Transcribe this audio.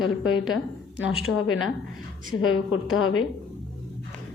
জলপাইটা নষ্ট হবে না, সেভাবে করতে হবে।